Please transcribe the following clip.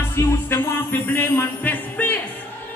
Youths them want to blame and pest base.